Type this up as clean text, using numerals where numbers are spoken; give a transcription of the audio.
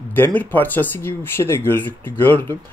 Demir parçası gibi bir şey de gözüktü, gördüm.